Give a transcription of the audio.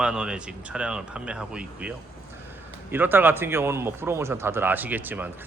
원에 지금 차량을 판매하고 있고요. 1월달 같은 경우는 뭐 프로모션 다들 아시겠지만.